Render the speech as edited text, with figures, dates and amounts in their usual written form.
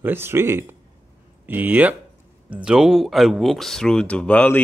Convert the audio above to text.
Let's read. Yep. Though I walk through the valley